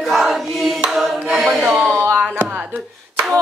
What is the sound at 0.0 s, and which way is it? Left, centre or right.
Choir, centre.